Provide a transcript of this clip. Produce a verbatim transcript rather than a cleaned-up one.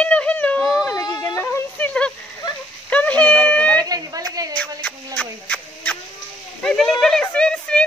Hello, hello. Lagi ganahan sila. Come here. Balik lang, balik lang, balik lang langoy. Ay, dali, dali. Swim, swim.